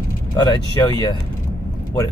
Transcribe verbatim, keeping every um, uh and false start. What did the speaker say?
Thought I'd show you what it